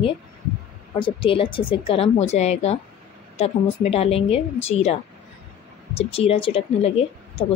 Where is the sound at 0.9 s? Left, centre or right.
Left.